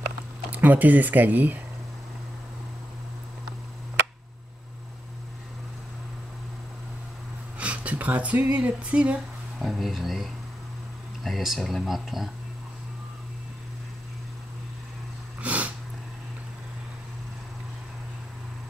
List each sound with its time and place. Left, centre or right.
0.5 s speech: right
7.5 s speech: centre
9.6 s speech: centre
15.4 s cat: right